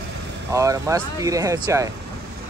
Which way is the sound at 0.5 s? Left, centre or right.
Centre.